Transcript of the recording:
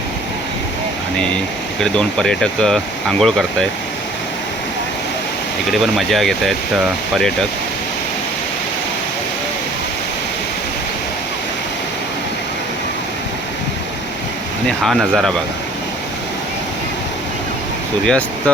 आणि इकडे दोन पर्यटक आंघोळ करतायत. इकडे पण मजा घेत आहेत पर्यटक. आणि हा नजारा बघा, सूर्यास्त.